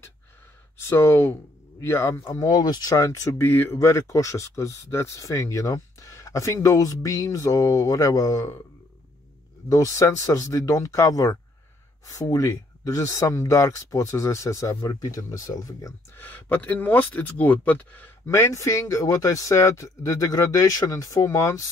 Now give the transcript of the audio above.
So yeah, I'm always trying to be very cautious, because that's the thing, you know. I think those beams or whatever, those sensors, they don't cover fully. There's just some dark spots, as I said, so I'm repeating myself again. But in most, it's good. But main thing, what I said, the degradation in 4 months.